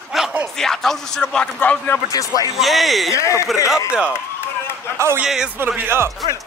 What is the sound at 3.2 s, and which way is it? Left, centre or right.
Speech, left.